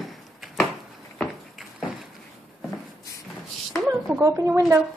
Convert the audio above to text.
Come on, we'll go open your window.